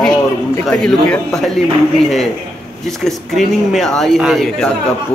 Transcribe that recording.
और उनका हीरो पहली मूवी है जिसके स्क्रीनिंग में आई है एकता कपूर।